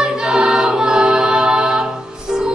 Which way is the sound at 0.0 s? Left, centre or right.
Centre.